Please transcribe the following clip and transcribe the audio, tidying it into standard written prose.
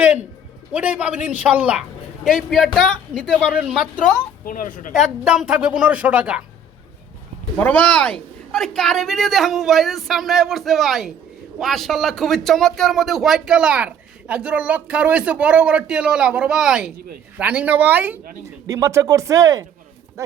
ওটাই পাবেন ইনশাল্লাহ। এই পেয়ারটা নিতে পারবেন মাত্র 1500 টাকা। একদম থাকবে 1500 টাকা। বড় ভাই, আরে কারে বেরিয়ে দেখাবো ভাই, সামনে আয়া পড়ছে ভাই। মাশাল্লাহ, খুবই চমৎকার মধ্যে হোয়াইট কালার একজোড়া লক্ষা রয়েছে, বড় বড় টেলওয়ালা। বড় ভাই, জি ভাই। রানিং না ভাই? রানিং ভাই। ডিম বাচ্চা করছে?